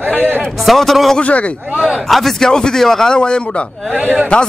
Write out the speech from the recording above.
Sababtana wuxuu ku sheegay cafiskaan u fidiyey waa qaadan waayeen buu dhaha. Taas.